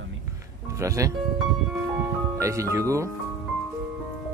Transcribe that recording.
Frase. Ahí Shinjuku.